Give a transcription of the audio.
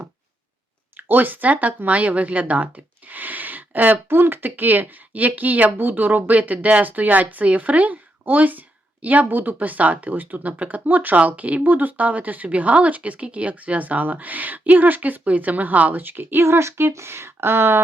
Ось це так має виглядати. Пунктики, які я буду робити, де стоять цифри, ось я буду писати. Ось тут, наприклад, мочалки, і буду ставити собі галочки, скільки я зв'язала. Іграшки спицями, галочки, іграшки.